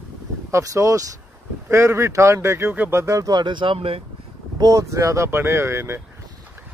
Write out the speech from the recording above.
افسوس، فیر وی ٹھنڈ ہے، کیونکہ بدل تہاڈے سامنے بہت زیادہ بنے ہوئے نیں۔